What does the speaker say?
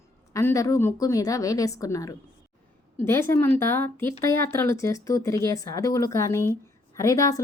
అందరూ ముక్కు మీద వేలేసుకున్నారు. దేశమంతా తీర్థయాత్రలు చేస్తూ తిరిగే సాధువులు కానీ, హరిదాసులు.